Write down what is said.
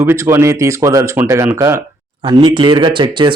చూపించుకొని తీసుకోదలుచుకుంటే కనుక అన్నీ క్లియర్గా చెక్.